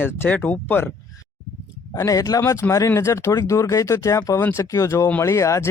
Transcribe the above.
ઠેઠ ઉપર. અને એટલામાં જ મારી નજર થોડીક દૂર ગઈ તો ત્યાં પવનચક્કીઓ જોવા મળી. આ જે.